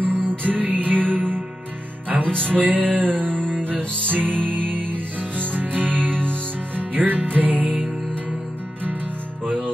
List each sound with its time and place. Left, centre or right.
0.0 s music: right